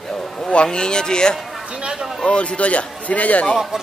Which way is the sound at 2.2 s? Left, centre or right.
Left.